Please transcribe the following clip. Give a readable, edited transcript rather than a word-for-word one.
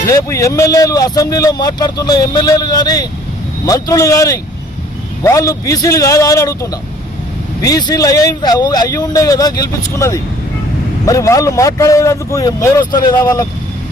రేపు ఎమ్మెల్యేలు అసెంబ్లీలో మాట్లాడుతున్న ఎమ్మెల్యేలు కానీ మంత్రులు కానీ వాళ్ళు బీసీలు కాదా అని అడుగుతున్నా. బీసీలు అయ్యి ఉండే కదా గెలిపించుకున్నది. మరి వాళ్ళు మాట్లాడేందుకు నోరు వస్తలేదా వాళ్ళకు?